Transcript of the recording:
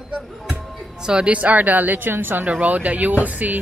So these are the lechons on the road that you will see